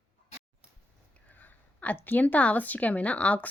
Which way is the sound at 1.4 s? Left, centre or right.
Left.